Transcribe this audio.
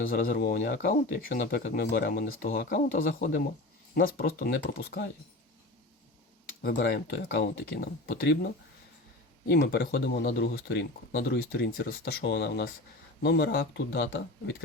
Зарезервовані аккаунти. Якщо, наприклад, ми беремо не з того аккаунта, заходимо, нас просто не пропускає. Вибираємо той аккаунт, який нам потрібно, і ми переходимо на другу сторінку. На другій сторінці розташована у нас номер акту, дата.